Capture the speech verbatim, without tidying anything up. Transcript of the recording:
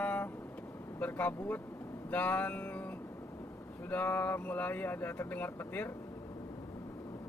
Berkabut dan sudah mulai ada terdengar petir.